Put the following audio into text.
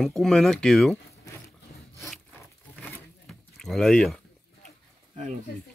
Vamos comendo aqui, viu? Olha aí, ó.